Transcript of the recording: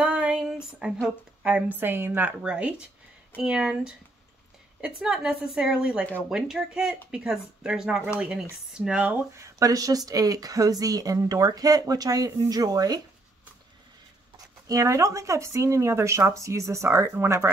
Designs. I hope I'm saying that right. And it's not necessarily like a winter kit because there's not really any snow, but it's just a cozy indoor kit, which I enjoy. And I don't think I've seen any other shops use this art, and whenever